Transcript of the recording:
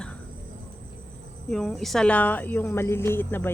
Yung isa la, yung maliliit na ba.